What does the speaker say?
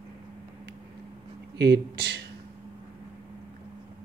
It.